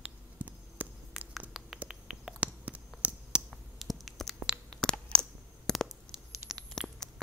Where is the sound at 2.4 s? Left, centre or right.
Right.